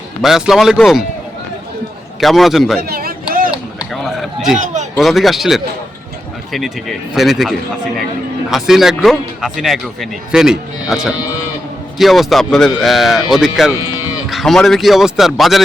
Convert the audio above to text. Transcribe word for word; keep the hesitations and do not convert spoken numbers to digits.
ভাই আসসালামু আলাইকুম, কেমন আছেন ভাই? কেমন আছেন? জি, কোথা থেকে আসছিলেন? ফেনী থেকে। ফেনী থেকে। Hasin agro. Hasin agro. Hasin agro Feni. Feni. আচ্ছা, কি অবস্থা আপনাদের আহ, ওদিককার খামারের কি অবস্থা আর বাজারের?